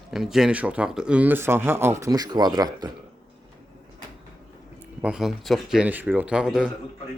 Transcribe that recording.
Yəni geniş otaqdır. Ümumi sahə 60 kvadratdır. Baxın, çox geniş bir otaqdır.